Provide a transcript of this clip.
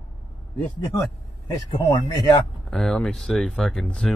It's going me up. Let me see if I can zoom.